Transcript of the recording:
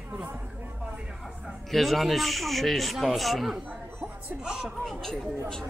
Քեզանից չէի սպասում։ Քաղցրը շատ քիչ էր մեջը։